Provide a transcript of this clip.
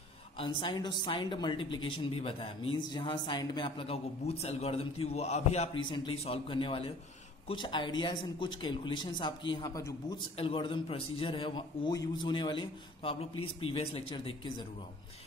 Unsigned और signed multiplication भी बताया। मींस जहां साइंड में आप लगा वो बूथ्स एल्गोरिथम थी, वो अभी आप रिसेंटली सॉल्व करने वाले हो। कुछ आइडियाज एंड कुछ कैलकुलेशंस आपकी यहाँ पर जो booths algorithm procedure है वो यूज होने वाले हैं, तो आप लोग please previous lecture देख के जरूर आओ।